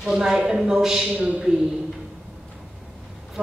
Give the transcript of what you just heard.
For my emotional being.